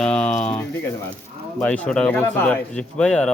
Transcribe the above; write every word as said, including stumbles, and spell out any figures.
ঠিক আছে মাছ। বাইশশো টাকা বলছে ব্যবসায়িক ভাই আর।